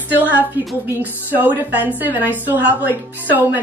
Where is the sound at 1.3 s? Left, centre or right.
Right.